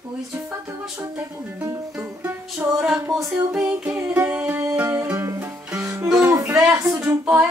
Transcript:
Pois de fato eu acho até bonito chorar por seu bem-querer. No verso de um poeta.